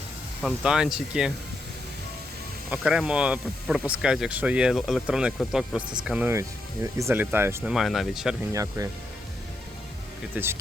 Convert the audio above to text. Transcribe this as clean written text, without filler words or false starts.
Фонтанчики. Окремо пропускають, якщо є електронний квиток, просто сканують і залітаєш. Немає навіть черги ніякої. Квіточки.